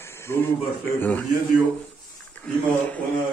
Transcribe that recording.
Goluba što je pobijedio, ima ona.